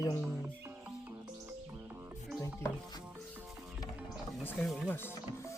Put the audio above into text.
Yung... Thank you. Iwas kayo, iwas.